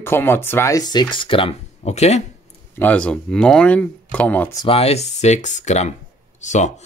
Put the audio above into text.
9,26 Gramm, okay? Also 9,26 Gramm. So.